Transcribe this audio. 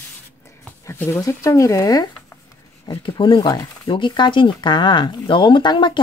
자, 그리고 색종이를 이렇게 보는 거야. 여기까지니까 너무 딱 맞게.